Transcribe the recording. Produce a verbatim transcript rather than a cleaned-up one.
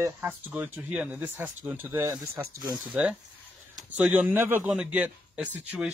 Has to go into here, and then this has to go into there, and this has to go into there. So you're never going to get a situation.